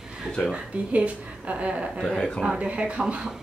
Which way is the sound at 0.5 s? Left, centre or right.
Right.